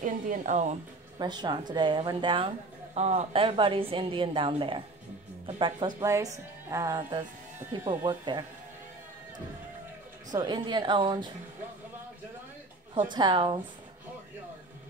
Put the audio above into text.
Indian owned restaurant today. I went down. Everybody's Indian down there. The breakfast place, the people work there. So Indian owned hotels.